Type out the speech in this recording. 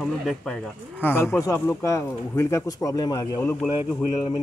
हम लोग देख पाएगा। हाँ। कल परसों आप लोग का व्हील का कुछ प्रॉब्लम आ गया, वो लोग बोला कि व्हील अलाइनमेंट।